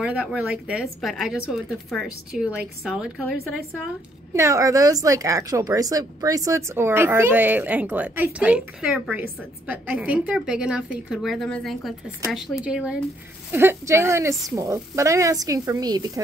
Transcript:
That were like this, but I just went with the first two like solid colors that I saw. Now, are those like actual bracelets or are they anklet I think they're bracelets, but I think they're big enough that you could wear them as anklets, especially Jaylynn. Jaylynn is small, but I'm asking for me because